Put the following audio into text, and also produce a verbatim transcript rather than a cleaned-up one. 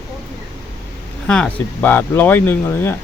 ห้าสิบบาทร้อยหนึ่งอะไรเงี้ย